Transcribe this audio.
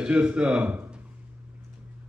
Just.